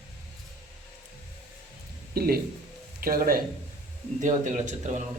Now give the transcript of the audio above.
ಇಲ್ಲಿ ಕೆಳಗಡೆ ದೇವತೆಗಳ ಚಿತ್ರವನ್ನು.